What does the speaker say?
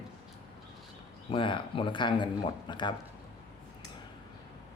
เมื่อมูลค่าเงินหมดนะครับ